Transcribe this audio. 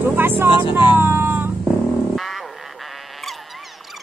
Sono.